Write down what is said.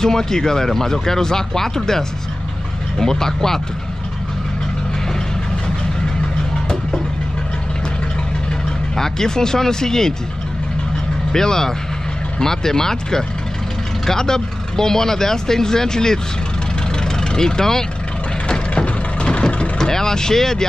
Uma aqui, galera, mas eu quero usar 4 dessas. Vamos botar 4. Aqui funciona o seguinte: pela matemática, cada bombona dessa tem 200 litros. Então, ela cheia de